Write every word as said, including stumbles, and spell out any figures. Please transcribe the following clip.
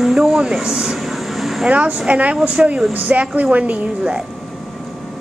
Enormous. And I'll and I will show you exactly when to use that.